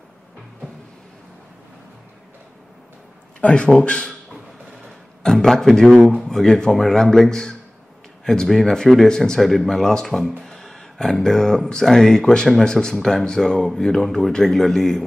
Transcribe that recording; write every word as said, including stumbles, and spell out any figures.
Hi folks, I'm back with you again for my ramblings. It's been a few days since I did my last one, and uh, I question myself sometimes, uh, you don't do it regularly.